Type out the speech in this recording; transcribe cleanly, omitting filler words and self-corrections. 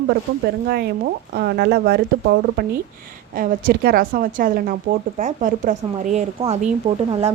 பருப்பும் பெருங்காயமும் நல்லா வறுத்து பவுட்ரு பண்ணி வச்சுருக்கேன். ரசம் வச்சு அதில் நான் போட்டுப்பேன். பருப்பு ரசம் மாதிரியே இருக்கும். அதையும் போட்டு நல்லா.